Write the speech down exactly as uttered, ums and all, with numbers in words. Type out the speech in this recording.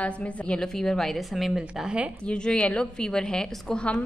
में yellow fever virus हमें मिलता है। ये जो येलो फीवर है उसको हम।